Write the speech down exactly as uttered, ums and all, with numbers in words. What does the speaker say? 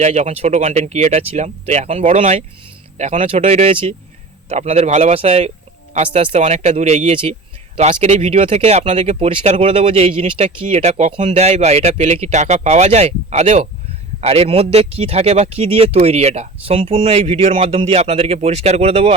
যায় যখন ছোটো কন্টেন্ট ক্রিয়েটার ছিলাম। তো এখন বড় নয়, এখনও ছোটোই রয়েছি। তো আপনাদের ভালোবাসায় আস্তে আস্তে অনেকটা দূর এগিয়েছি। তো আজকের এই ভিডিও থেকে আপনাদেরকে পরিষ্কার করে দেবো যে এই জিনিসটা কি, এটা কখন দেয় বা এটা পেলে কি টাকা পাওয়া যায় আদেও, আর এর মধ্যে কি থাকে বা কি দিয়ে তৈরি, এটা সম্পূর্ণ এই ভিডিওর মাধ্যম দিয়ে আপনাদেরকে পরিষ্কার করে দেবো।